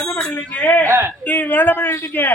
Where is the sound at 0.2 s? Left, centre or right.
Left.